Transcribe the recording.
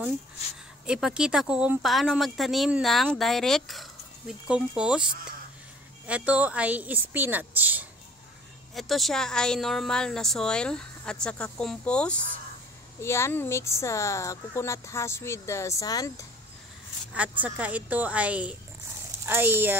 Ipakita ko kung paano magtanim ng direct with compost. Ito ay spinach. Ito siya ay normal na soil at saka compost. Yan, mix coconut husk with sand. At saka ito ay